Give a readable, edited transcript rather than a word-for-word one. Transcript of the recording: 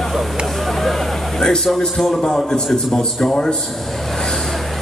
Next song is called about, it's about scars.